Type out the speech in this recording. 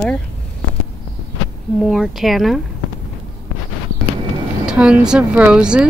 More canna. Tons of roses.